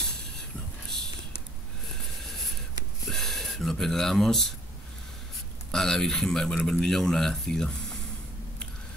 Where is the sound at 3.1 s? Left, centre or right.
Centre.